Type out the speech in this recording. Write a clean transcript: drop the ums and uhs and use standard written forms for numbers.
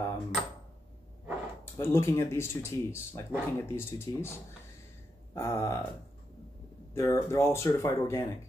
But looking at these two teas, they're all certified organic.